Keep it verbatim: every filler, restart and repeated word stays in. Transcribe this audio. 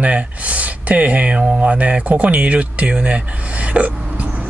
ね、底辺がね、ここにいるっていうね。